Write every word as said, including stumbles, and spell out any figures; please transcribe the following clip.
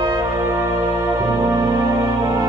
(no speech)